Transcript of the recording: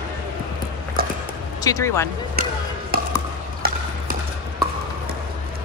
2-3-1.